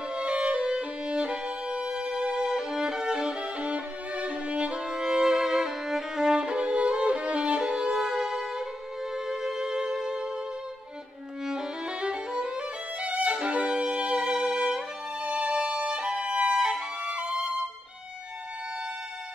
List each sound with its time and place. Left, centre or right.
0.1 s music: right
11.4 s violin: centre
16.5 s music: centre